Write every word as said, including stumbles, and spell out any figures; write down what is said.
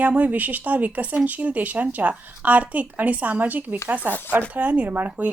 यामुळे विशेषतः विकसनशील देशांच्या आर्थिक आणि सामाजिक विकासात अडथळा निर्माण होईल.